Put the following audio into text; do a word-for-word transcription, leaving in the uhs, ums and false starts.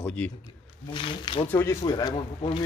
Hodí. On si hodí svůj rem, on, on.